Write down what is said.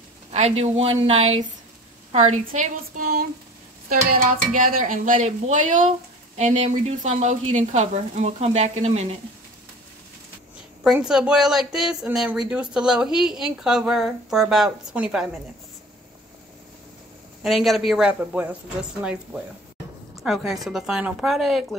I do one nice hearty tablespoon. Stir that all together and let it boil, and then reduce on low heat and cover, and we'll come back in a minute. Bring to a boil like this, and then reduce to low heat and cover for about 25 minutes. It ain't got to be a rapid boil, so just a nice boil. The final product.